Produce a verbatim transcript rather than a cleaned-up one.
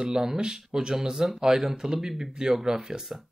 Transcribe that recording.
Hazırlanmış hocamızın ayrıntılı bir bibliografyası.